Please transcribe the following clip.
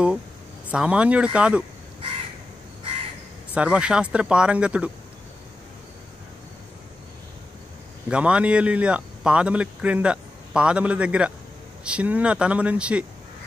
సామాన్యుడు కాదు, సర్వశాస్త్ర పారంగతుడు. గమాలియేలుల పాదముల క్రింద, పాదముల దగ్గర చిన్నతనము నుంచి